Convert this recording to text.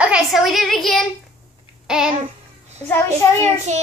Okay, so we did it again. And Zoe, show your.